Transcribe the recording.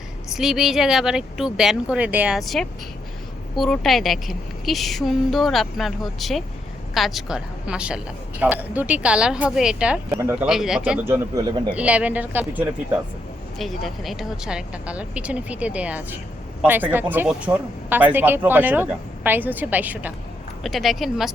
Sleeve এই জায়গায় আবার একটু ব্যান করে দেয়া আছে। পুরোটাই দেখেন কি সুন্দর আপনার হচ্ছে কাজ করা, মাশাআল্লাহ। দুটি কালার হবে এটার। ল্যাভেন্ডার কালার, এই যে দেখেন। বাচ্চাদের জনপ্রিয় lavender colour. Lavender colour. পিছনে ফিতা আছে। এই যে দেখেন, এটা হচ্ছে আরেকটা কালার, পিছনে ফিতে দেয়া আছে। 5 থেকে 15 বছর, প্রাইস 5 থেকে মাত্র 2200 15 টাকা। প্রাইস হচ্ছে 2200 টাকা। এটা দেখেন।